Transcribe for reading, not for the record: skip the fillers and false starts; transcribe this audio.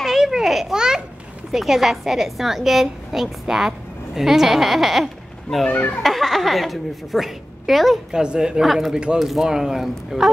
Favorite. What? Is it because I said it smelled good? Thanks, Dad. Anytime. No, they gave it to me for free. Really? Because they're going to be closed tomorrow, and it was.